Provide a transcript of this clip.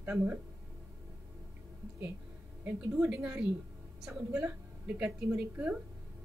Pertama. Okey. Yang kedua, dengari. Sama jugalah, dekati mereka.